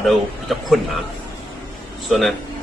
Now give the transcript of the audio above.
都比较困难，所以呢。